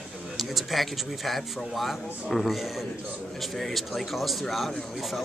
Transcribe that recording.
It's a package we've had for a while, and there's various play calls throughout, and we felt